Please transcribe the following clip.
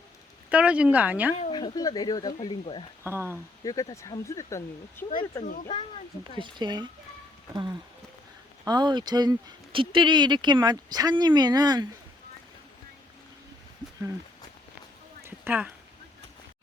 떨어진 거 아니야? 흘러 내려오다 걸린 거야. 어. 여기가 다 잠수됐다는 얘기야? 침수됐다는 얘기야? 글쎄. 어. 아우, 전 뒤뜰이 이렇게 막 산이면은, 좋다.